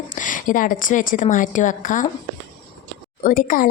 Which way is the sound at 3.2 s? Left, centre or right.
Left.